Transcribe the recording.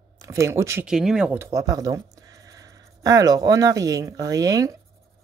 Enfin, au ticket numéro 3, pardon. Alors, on n'a rien, rien.